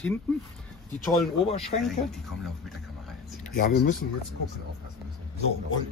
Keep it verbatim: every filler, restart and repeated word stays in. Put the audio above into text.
Hinten die tollen Oberschränke. Die kommen auch mit der Kamera jetzt hier. Ja, wir müssen jetzt gucken. So, und